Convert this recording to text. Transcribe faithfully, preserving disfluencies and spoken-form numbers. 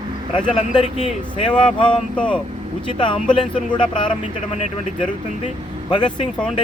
ప్రజలందరికీ సేవాభావంతో ఉచిత అంబులెన్స్ను కూడా ప్రారంభించడం అనేటువంటి జరుగుతుంది. భగత్ సింగ్ ఫౌండేషన్.